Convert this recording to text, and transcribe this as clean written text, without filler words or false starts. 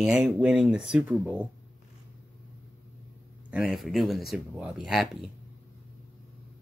Ain't winning the Super Bowl. I mean, if we do win the Super Bowl, I'll be happy.